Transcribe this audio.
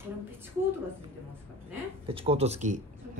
これペチコートがついてますからね。ペチコート付き。